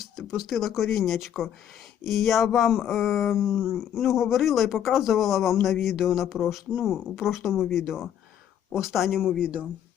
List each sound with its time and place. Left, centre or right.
0.0 s speech: centre
9.4 s speech: centre